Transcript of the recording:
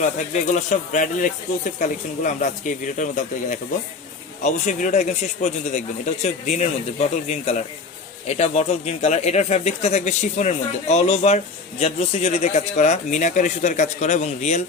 থাকবে। এগুলো সব ব্রাইডাল এক্সক্লুসিভ কালেকশনগুলো আমরা আজকে এই ভিডিওটার মধ্যে আপনাদেরকে দেখাবো। অবশ্যই ভিডিওটা একদম শেষ পর্যন্ত দেখবেন। এটা হচ্ছে গ্রিনের মধ্যে, bottle green colour. এটা bottle green colour. এটার ফ্যাব্রিক্সটা থাকবে শিফনের মধ্যে, অল ওভার জারদৌসি জরিতে কাজ করা, মিনাকারি সুতার কাজ করা এবং রিয়েল।